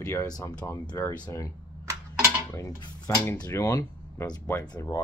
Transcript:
Video sometime very soon. Been fanging to do one, but I was waiting for the right.